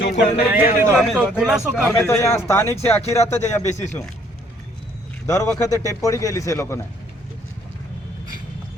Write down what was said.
ખુલાસો. અમે તો અહીંયા સ્થાનિક છે, આખી રાત જ અહીંયા બેસીશું. દર વખતે ટેપ પડી ગયેલી છે એ લોકોને.